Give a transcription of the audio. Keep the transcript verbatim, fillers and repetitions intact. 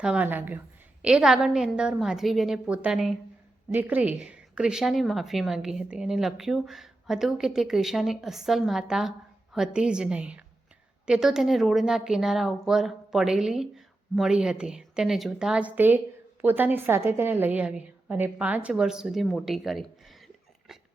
થવા લાગ્યો. એ કાગળની અંદર માધવીબેને પોતાની દીકરી ક્રિશાની માફી માંગી હતી અને લખ્યું હતું કે તે ક્રિશાની અસલ માતા હતી જ નહીં. તે તો તેને રોડના કિનારા ઉપર પડેલી મળી હતી. તેને જોતાં જ તે પોતાની સાથે તેને લઈ આવી અને પાંચ વર્ષ સુધી મોટી કરી.